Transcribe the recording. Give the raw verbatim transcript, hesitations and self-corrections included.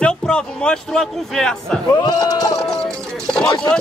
Eu provo, mostro a conversa. Oh!